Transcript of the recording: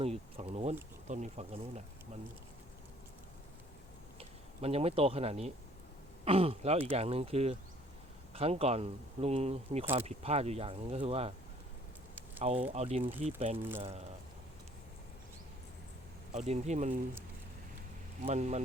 อยู่ฝั่งโน้น ต้นนี้ฝั่งนู้นอ่ะ มันยังไม่โตขนาดนี้ แล้วอีกอย่างหนึ่งคือ ครั้งก่อนลุงมีความผิดพลาดอยู่อย่างหนึ่งก็คือว่า เอาดินที่เป็น เอาดินที่มัน